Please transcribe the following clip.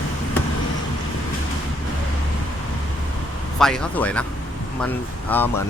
ไฟเขาสวยนะ มันเหมือน